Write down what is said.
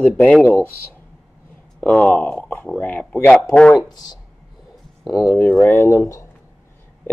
The Bengals. Oh, crap. We got points. That'll be random.